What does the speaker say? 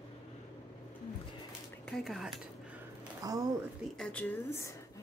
Okay, I think I got all of the edges.